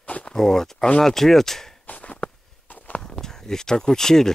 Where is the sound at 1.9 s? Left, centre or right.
Left.